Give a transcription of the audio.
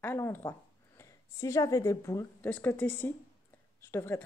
À l'endroit. Si j'avais des boules de ce côté-ci, je devrais